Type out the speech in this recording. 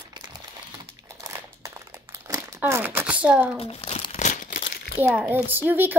Alright, so yeah, it's UV.